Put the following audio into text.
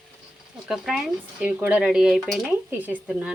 Okay friends, ఇవి కూడా ready అయిపోయినాయి, తీసేస్తున్నాను.